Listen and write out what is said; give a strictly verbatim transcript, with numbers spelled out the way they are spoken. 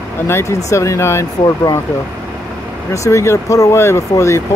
A nineteen seventy-nine Ford Bronco. We're gonna see if we can get it put away before the